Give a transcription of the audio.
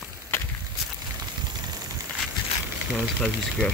Så skal vi.